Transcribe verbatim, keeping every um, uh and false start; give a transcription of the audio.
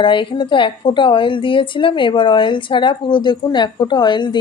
এখানে তো এক ফোঁটা অয়েল দিয়েছিলাম, এবার অয়েল ছাড়া পুরো দেখুন এক ফোঁটা অয়েল।